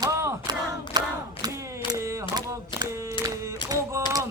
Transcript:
뒤 허벅지 오금.